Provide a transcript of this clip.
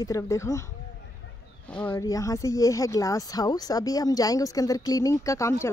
की तरफ देखो, और यहाँ से ये है ग्लास हाउस। अभी हम जाएंगे उसके अंदर, क्लीनिंग का काम चल।